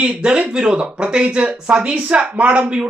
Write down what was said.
ഈ ദളിത് വിരോധം, പ്രത്യേകിച്ച് സതീശ മാടമ്പിയുടെ